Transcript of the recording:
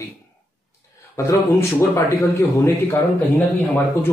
मतलब उन sugar particle के होने के कारण कहीं ना कहीं हमारे को जो